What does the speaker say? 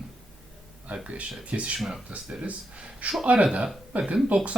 Arkadaşlar, kesişme noktası deriz. Şu arada bakın 90.